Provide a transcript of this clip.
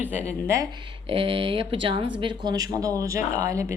Üzerinde yapacağınız bir konuşmada olacak aile.